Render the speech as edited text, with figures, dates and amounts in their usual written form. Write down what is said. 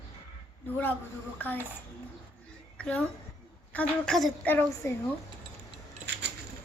놀아보도록 하겠습니다. 그럼 가도록 하죠. 따라오세요.